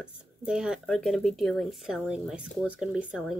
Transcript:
They are going to be doing selling. My school is going to be selling.